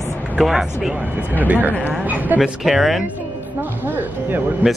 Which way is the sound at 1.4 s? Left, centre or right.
Right.